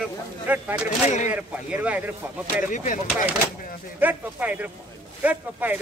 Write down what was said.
110 రూపాయలు, 20 రూపాయలు, 25 రూపాయలు, 30 రూపాయలు, 35 రూపాయలు, 135 రూపాయలు, 135.